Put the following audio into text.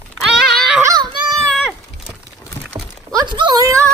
Ah, help me! What's going on?